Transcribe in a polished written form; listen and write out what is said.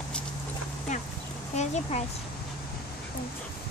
Now, here's your prize.